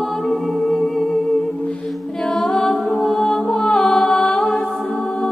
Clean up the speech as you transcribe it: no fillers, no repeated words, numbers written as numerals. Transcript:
Prea frumoasă.